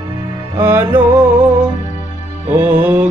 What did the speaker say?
Ano, O.